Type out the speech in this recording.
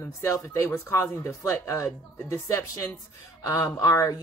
Themselves, if they was causing deceptions, or,